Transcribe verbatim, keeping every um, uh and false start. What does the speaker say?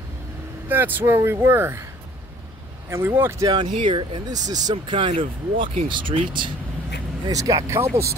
That's where we were. And we walked down here, and this is some kind of walking street. And it's got cobblestone.